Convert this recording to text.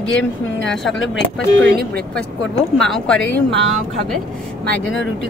গিয়ে সকালে ব্রেকফাস্ট করিনি, ব্রেকফাস্ট করবো। মাও করেনি, মাও খাবে, মায়ের জন্য রুটি।